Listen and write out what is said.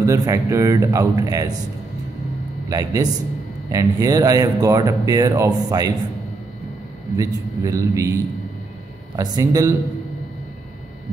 Further factored out as like this, and here I have got a pair of 5, which will be a single.